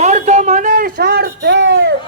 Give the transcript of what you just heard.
বর্ধমানের স্বার্থে।